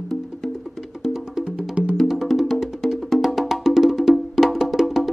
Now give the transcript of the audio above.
(no speech)